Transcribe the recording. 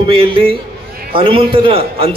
ಭೂಮಿಯಲ್ಲಿ ಹನುಮಂತನ.